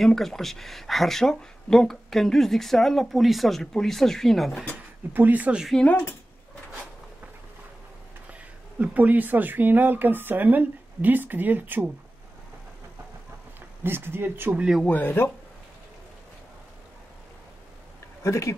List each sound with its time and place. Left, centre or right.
0.0 s speech: centre
5.1 s speech: right
5.8 s speech: centre
8.3 s speech: right
13.6 s speech: right
14.9 s speech: left
18.2 s speech: left